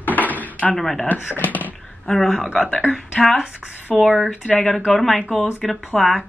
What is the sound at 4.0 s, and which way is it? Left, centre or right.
Speech, centre.